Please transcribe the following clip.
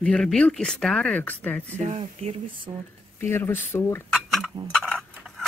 Вербилки старые, кстати. Да, первый сорт. Первый сорт. Ага.